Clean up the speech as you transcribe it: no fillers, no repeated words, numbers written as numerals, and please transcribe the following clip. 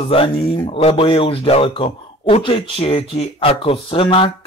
Za ním, lebo je už ďaleko. Utečie ti ako srna.